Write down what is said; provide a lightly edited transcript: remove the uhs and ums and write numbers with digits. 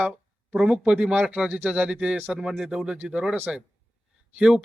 प्रमुखपदी महाराष्ट्र राज्याच्या झाले ते सन्माननीय दौलतजी दरोडा साहेब हे.